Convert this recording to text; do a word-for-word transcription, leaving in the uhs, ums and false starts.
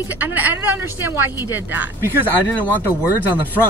I don't, I don't understand why he did that. Because I didn't want the words on the front.